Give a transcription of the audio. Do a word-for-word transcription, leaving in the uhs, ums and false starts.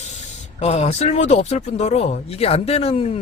어, 쓸모도 없을 뿐더러 이게 안 되는.